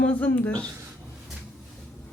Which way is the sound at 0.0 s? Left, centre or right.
Centre.